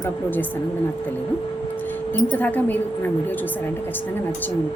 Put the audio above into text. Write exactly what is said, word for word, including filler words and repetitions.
Upload చేస్తానో కూడా నాకు తెలియదు. ఇంత దాకా మీరు నా వీడియో చూసారంటే ఖచ్చితంగా నచ్చే ఉంటుంది.